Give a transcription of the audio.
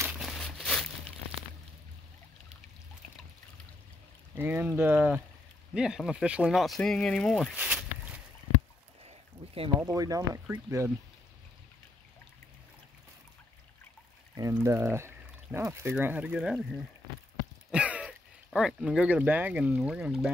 And yeah, I'm officially not seeing any more. We came all the way down that creek bed. And now I have to figure out how to get out of here. All right, I'm gonna go get a bag and we're gonna be back.